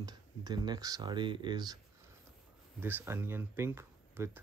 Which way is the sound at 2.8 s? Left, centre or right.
Centre.